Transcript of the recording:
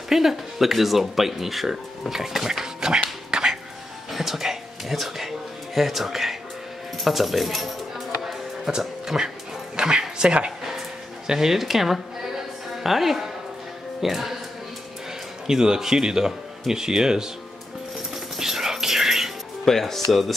Panda, look at his little bite me shirt. Okay, come here, come here, come here. It's okay, it's okay, it's okay. What's up, baby? What's up? Come here, come here. Say hi. Say hi to the camera. Hi. Yeah. He's a little cutie, though. Yes, she is. She's a little cutie. But yeah, so this